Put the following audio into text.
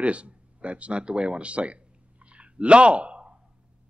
It isn't. That's not the way I want to say it. Law.